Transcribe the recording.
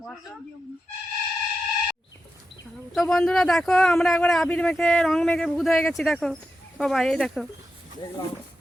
তো বন্ধুরা দেখো, আমরা একবার আবির মেখে রং মেখে ভূত হয়ে গেছি। দেখো সবাই, এই দেখো।